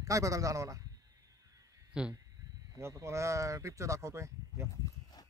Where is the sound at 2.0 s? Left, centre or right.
Centre.